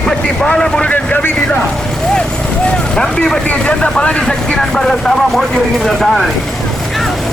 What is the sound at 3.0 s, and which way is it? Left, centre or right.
Speech, centre.